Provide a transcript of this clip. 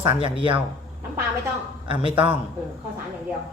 สารอย่างเดียว น้ำปลาไม่ต้อง อ่ะไม่ต้อง เออข้าวสารอย่างเดียว